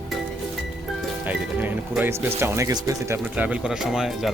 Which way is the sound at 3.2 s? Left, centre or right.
Right.